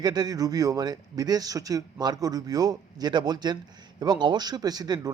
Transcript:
Secretary Rubio, মানে বিদেশ সচিব মার্কো রুবিও যেটা বলছেন, এবং অবশ্যই প্রেসিডেন্ট।